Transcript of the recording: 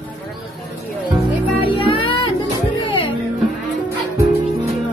May bayan! Dali, dali.